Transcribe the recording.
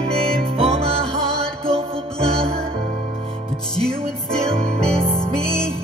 Name for my heart, go for blood, but you would still miss me.